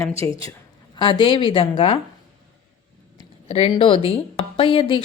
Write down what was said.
చేయొచ్చు. అదేవిధంగా రెండోది అప్పయ్య.